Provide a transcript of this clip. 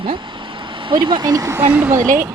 എനിക്ക് പണ്ട് മുതലേ.